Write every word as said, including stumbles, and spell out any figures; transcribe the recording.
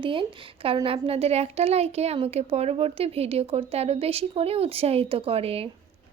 দিন, কারণ আপনাদের একটা লাইকে আমাকে পরবর্তী ভিডিও করতে আরও বেশি করে উৎসাহিত করে।